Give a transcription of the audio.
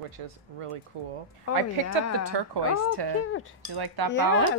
Which is really cool. Oh, I picked up the turquoise to. Cute. Do you like that balance?